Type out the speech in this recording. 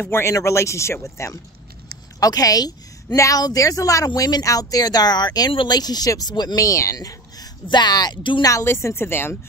If we're in a relationship with them. Okay? Now, there's a lot of women out there that are in relationships with men that do not listen to them.